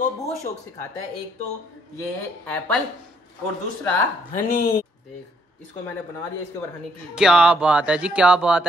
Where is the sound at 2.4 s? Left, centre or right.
Centre.